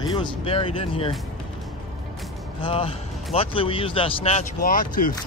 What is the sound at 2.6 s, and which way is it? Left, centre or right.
Speech, centre.